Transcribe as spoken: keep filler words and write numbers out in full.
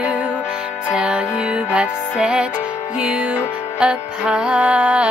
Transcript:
Tell you I've set you apart.